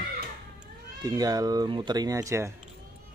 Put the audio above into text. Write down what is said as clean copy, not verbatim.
Tinggal muter ini aja.